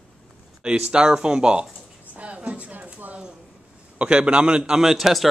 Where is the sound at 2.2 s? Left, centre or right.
Right.